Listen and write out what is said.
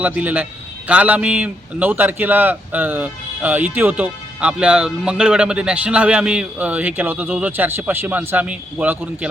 दिलेला आहे. काल आम्ही 9 तारखेला इथे होतो, आपल्या मंगळवेढ्यामध्ये नॅशनल हायवे आम्ही हे केला होता. जवळजवळ 400-500 माणसं आम्ही गोळा करून केला.